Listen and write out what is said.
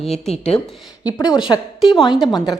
ஏற்றிட்டு இப்படி ஒரு சக்தி வாய்ந்த மந்திரத்தை.